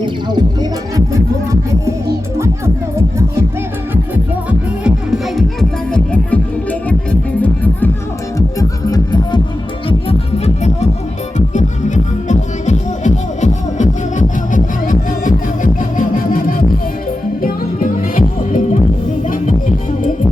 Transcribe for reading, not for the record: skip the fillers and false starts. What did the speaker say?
เอาไปบังคับสุดหัวพี่เอาเอาไปบังคับสุดหัวพี่ไอ้เมียสนิทนะเป็นยังไง